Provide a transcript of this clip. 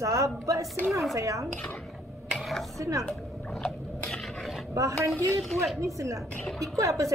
Sabar, senang sayang. Senang. Bahan dia buat ni senang. Ikut apa.